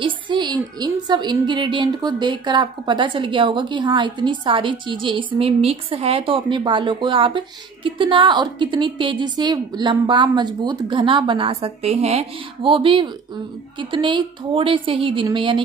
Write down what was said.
इससे इन सब इंग्रेडिएंट को देखकर आपको पता चल गया होगा कि हाँ, इतनी सारी चीज़ें इसमें मिक्स है, तो अपने बालों को आप कितना और कितनी तेज़ी से लंबा, मजबूत, घना बना सकते हैं, वो भी कितने थोड़े से ही दिन में, यानी।